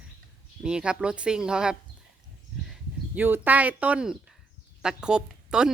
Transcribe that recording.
นี่ครับรถซิ่งเขาครับ อยู่ใต้ต้น ตะขบต้น